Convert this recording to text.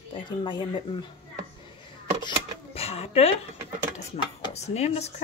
Werde ich mal hier mit dem Spatel das mal rausnehmen, das